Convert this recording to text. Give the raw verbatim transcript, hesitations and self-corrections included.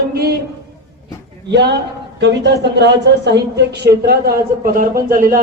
या कविता संग्रहाचं साहित्य क्षेत्रात आज पदार्पण झालेलं.